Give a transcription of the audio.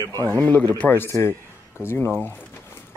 Hold on, let me look at the price tag, cause you know.